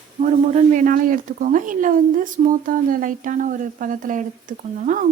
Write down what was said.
மொறு மொறுன்னு வேணாலும் எடுத்துக்கோங்க, இல்லை வந்து ஸ்மூத்தாக அந்த லைட்டான ஒரு பதத்தில் எடுத்துக்கணுன்னா.